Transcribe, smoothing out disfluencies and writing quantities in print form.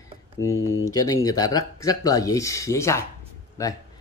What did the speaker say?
Cho nên người ta rất rất là dễ xài. Đây.